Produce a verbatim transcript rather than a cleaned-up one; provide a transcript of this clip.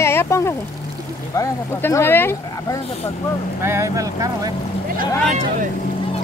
Allá póngase. Usted no se ve. Váyanse para el pueblo. Ahí va el carro, ve.